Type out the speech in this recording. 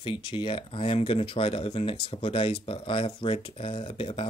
feature yet. I am going to try that over the next couple of days, but I have read a bit about